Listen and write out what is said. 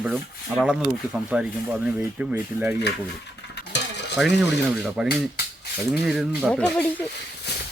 അത് അളന്ന് തൂക്കി സംസാരിക്കുമ്പോൾ അതിന് വെയിറ്റും വെയിറ്റില്ലാഴികയൊക്കെ വരും. പഴങ്കഞ്ഞി പിടിക്കുന്ന പിടിടാ, പഴങ്കഞ്ഞി പഴങ്കഞ്ഞി ഇരുന്ന് തട്ടുക. പിടിക്കും.